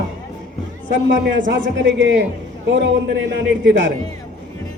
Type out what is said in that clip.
ಸನ್ಮಾನ್ಯ ಶಾಸಕರಿಗೆ ಗೌರವ ವಂದನೆಯನ್ನು ನೀಡ್ತಿದ್ದಾರೆ.